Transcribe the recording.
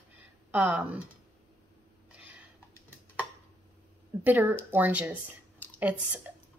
bitter oranges. It's